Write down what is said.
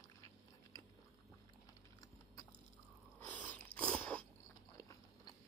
(no speech)